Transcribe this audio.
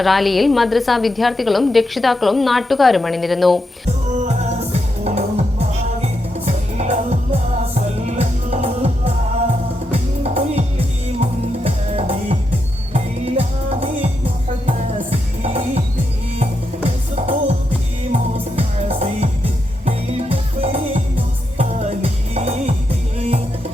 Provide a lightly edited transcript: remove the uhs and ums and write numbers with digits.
റാലിയിൽ മദ്രസ വിദ്യാർത്ഥികളും രക്ഷിതാക്കളും നാട്ടുകാരും അണിനിരന്നു.